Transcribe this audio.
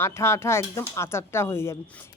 আঠা আঠা একদম আচারটা হয়ে যাবে।